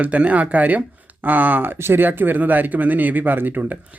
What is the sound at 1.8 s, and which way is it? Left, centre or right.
Speech, right.